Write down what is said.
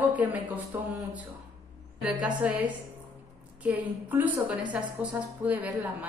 Algo que me costó mucho. Pero el caso es que incluso con esas cosas pude ver la mano.